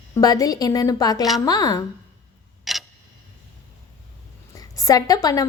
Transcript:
பதில் என்னன்னு பார்க்கலாமா? சட்டை பண்ண.